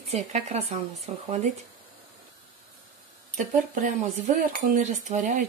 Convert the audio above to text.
Яка краса у нас виходить. Тепер прямо зверху, не розтворяючи.